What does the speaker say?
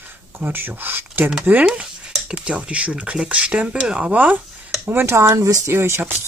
Kann man natürlich auch stempeln. Gibt ja auch die schönen Klecksstempel, aber momentan wisst ihr, ich habe